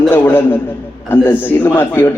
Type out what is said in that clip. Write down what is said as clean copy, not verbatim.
வந்தவுடன் அந்த cinema theatre.